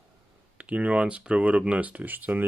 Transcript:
Такий нюанс при виробництві, що це не